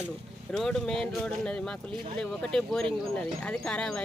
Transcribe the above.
Road main road ఉన్నది, మాకు నీళ్ళు లేవు. ఒకటే బోరింగ్ ఉన్నది, అది ఖరాబ్.